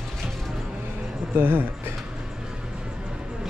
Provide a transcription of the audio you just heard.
What the heck?